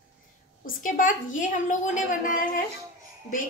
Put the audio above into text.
उसके बाद ये हम लोगों ने बनाया है बेक।